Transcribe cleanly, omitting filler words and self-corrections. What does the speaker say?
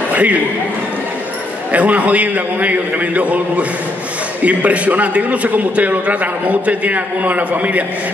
Horrible. Es una jodienda con ellos, tremendo. Impresionante. Yo no sé cómo ustedes lo tratan. A lo mejor ustedes tienen algunos en la familia.